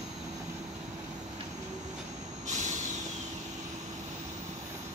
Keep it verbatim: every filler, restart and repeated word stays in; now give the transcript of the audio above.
(no speech)